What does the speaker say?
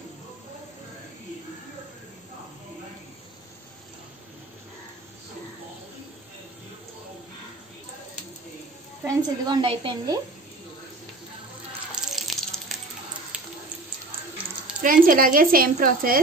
Friends ఇదిగోండి అయిపోయింది. Friends ఇలాగే సేమ్ ప్రాసెస్.